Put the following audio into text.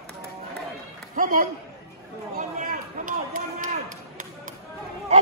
Come on. One round, come on, one round.